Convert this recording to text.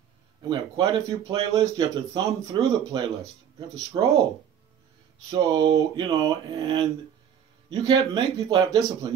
And we have quite a few playlists. You have to thumb through the playlist. You have to scroll. So, you know, and you can't make people have discipline.